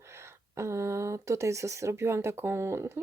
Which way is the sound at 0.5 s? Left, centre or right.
Right.